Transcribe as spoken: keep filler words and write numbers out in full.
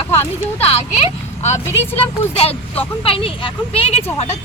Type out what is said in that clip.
দেখো, আমি যেহেতু আগে আহ, বেরিয়েছিলাম খুঁজতে, তখন পাইনি, এখন পেয়ে গেছি হঠাৎ।